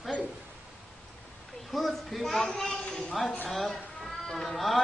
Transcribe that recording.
Faith. Put people in my path so that I